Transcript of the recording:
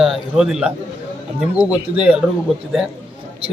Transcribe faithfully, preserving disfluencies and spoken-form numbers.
ಇರೋದಿಲ್ಲ. ಅದು ನಿಮಗೂ ಗೊತ್ತಿದೆ, ಎಲ್ರಿಗೂ ಗೊತ್ತಿದೆ.